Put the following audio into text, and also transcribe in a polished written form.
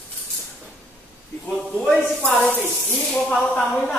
Ficou 2,45, vou falar o tamanho da